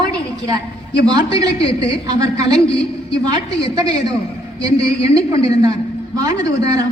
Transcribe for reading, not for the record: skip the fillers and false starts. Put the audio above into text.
இருக்கிறார். இவ்வார்த்தைகளை கேட்டு அவர் கலங்கி, இவ்வாழ்த்து எத்தகையதோ என்று எண்ணிக்கொண்டிருந்தார். வானதூதர்.